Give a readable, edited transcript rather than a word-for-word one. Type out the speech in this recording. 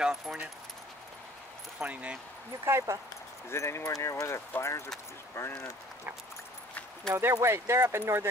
California? It's a funny name. Yucaipa. Is it anywhere near where the fires are just burning up? No. No, they're up in northern.